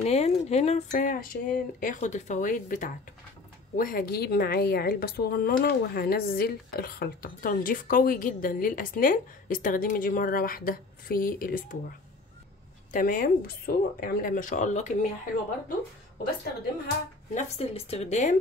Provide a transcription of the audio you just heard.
هنا فعشان اخد الفوائد بتاعته. وهجيب معايا علبة صغننه وهنزل الخلطة. تنظيف قوي جدا للاسنان، استخدمي دي مرة واحدة في الأسبوع. تمام. بصوا عامله ما شاء الله كمية حلوة برضو، وبستخدمها نفس الاستخدام.